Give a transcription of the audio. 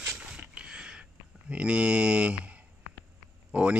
Ini, oh, ni.